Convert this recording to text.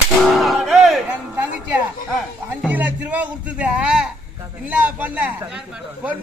என் தங்கச்சி 5 லட்ச ரூபா கொடுத்தது. என்ன பண்ண?